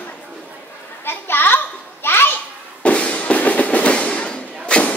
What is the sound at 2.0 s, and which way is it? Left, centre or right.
Children playing, left.